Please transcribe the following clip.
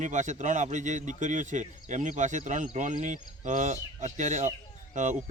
એમની પાસે ત્રણ આપણી જે દીકરીઓ છે એમની પાસે ત્રણ ડ્રોનની અત્યારે.